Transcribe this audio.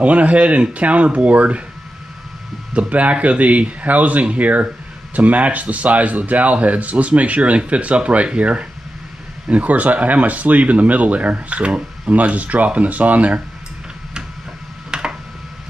I went ahead and counterbored the back of the housing here to match the size of the dowel heads. Let's make sure everything fits up right here. And of course, I have my sleeve in the middle there, so I'm not just dropping this on there.